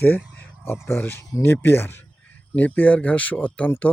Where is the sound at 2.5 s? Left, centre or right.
Left.